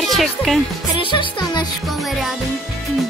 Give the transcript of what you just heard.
Хорошо, что у нас школа рядом.